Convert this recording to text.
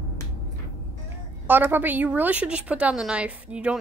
Otterpuppet, you really should just put down the knife. You don't